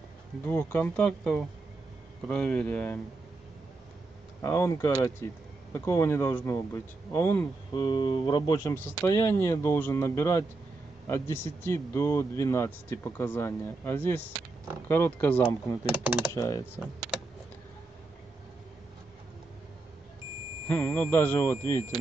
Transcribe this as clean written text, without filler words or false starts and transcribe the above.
Двух контактов проверяем. А он коротит. Такого не должно быть. Он в рабочем состоянии должен набирать от 10 до 12 показания. А здесь коротко замкнутый получается. Ну даже вот видите,